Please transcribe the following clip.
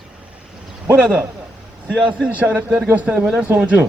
Burada siyasi işaretler göstermeler sonucu.